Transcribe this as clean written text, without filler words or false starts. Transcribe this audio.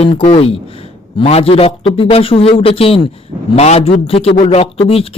কই? মা যে রক্তপিপাসু হয়ে উঠেছেন, মা যুদ্ধে কেবল রক্তবীজকে।